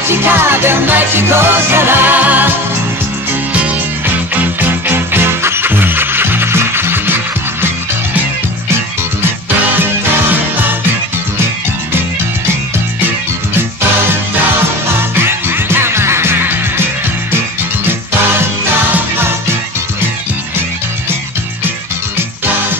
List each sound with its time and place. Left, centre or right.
0.1 s music: right
4.6 s music: right
15.2 s music: right